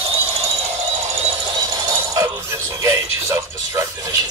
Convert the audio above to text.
I will disengage self-destruct initiated.